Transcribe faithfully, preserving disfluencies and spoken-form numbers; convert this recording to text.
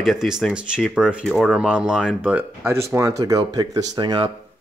Get these things cheaper if you order them online, but I just wanted to go pick this thing up.